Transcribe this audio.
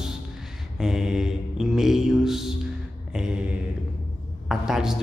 E-mails, atalhos.